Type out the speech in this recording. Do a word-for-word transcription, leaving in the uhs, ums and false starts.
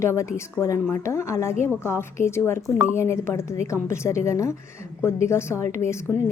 రవ్వ తీసుకోవాలన్నమాట. అలాగే ఒక హాఫ్ కేజీ వరకు నెయ్యి అనేది పడుతుంది కంపల్సరీగా. కొద్దిగా సాల్ట్ వేసుకుని.